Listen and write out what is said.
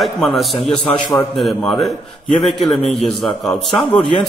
Հայկ Մանասյան, ես հաշվարկներ եմ արել եւ եկել եմ այն եզրակացության, որ